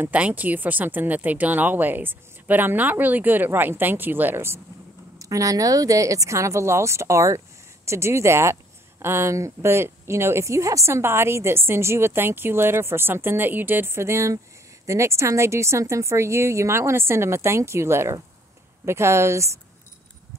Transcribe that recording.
Thank you for something that they've done always. But I'm not really good at writing thank you letters. And I know that it's kind of a lost art to do that. But, you know, if you have somebody that sends you a thank you letter for something that you did for them, the next time they do something for you, you might want to send them a thank you letter, because